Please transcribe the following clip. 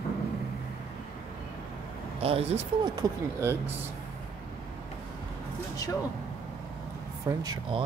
Is this for like cooking eggs? I'm not sure. French